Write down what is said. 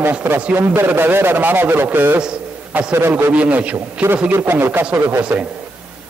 Demostración verdadera, hermanos, de lo que es hacer algo bien hecho. Quiero seguir con el caso de José.